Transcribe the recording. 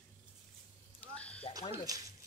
That window.